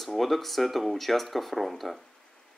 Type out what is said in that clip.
Сводок с этого участка фронта.